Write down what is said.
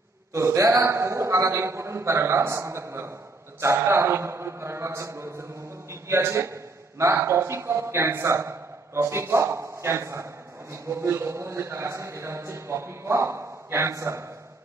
তো there are four other important parallels on the globe. তো চারটা আরো ইম্পর্টেন্ট প্যারালাল আছে গ্লোবের মধ্যে। কি কি আছে না, Tropic of Cancer, Tropic of Cancer, এই গ্লোবের উপরে যেটা আছে এটা হচ্ছে tropic of cancer.